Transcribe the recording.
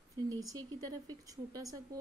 फिर नीचे की तरफ एक छोटा सा गोल।